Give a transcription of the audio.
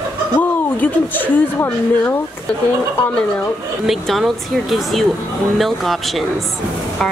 Whoa, you can choose what milk. Looking almond milk. McDonald's here gives you milk options.